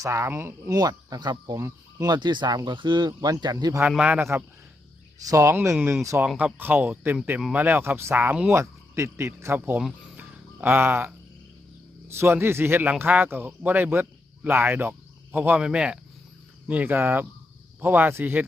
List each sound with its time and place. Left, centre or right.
0.0 s a man's voice: right
0.7 s speech: right
1.5 s speech: right
3.1 s speech: right
3.8 s speech: centre
4.2 s a man's voice: right
5.2 s a man's voice: right
6.3 s speech: right
10.2 s music: right
12.0 s a man's voice: right
15.4 s speech: centre; by 18.4 s right